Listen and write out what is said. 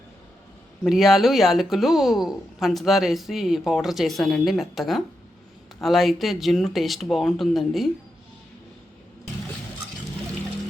మిరియాలు, యాలకులు, పంచదార వేసి పౌడర్ చేశానండి మెత్తగా. అలా అయితే జున్ను టేస్ట్ బాగుంటుందండి.